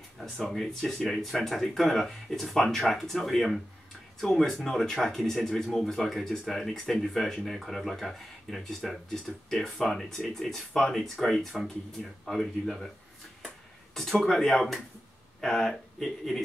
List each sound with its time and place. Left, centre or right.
0.5 s speech: centre
14.2 s speech: centre